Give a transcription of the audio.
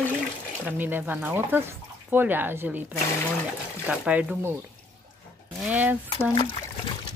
Pra me levar na outra folhagem ali, pra me molhar, que tá perto do muro. Essa.